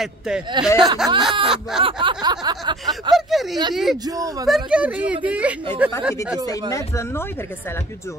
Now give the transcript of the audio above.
Benissimo. Perché ridi? La più giovane, Perché ridi? E infatti vedi, sei in mezzo a noi perché sei la più giovane.